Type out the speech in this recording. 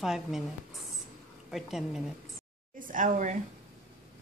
5 minutes or 10 minutes. This our.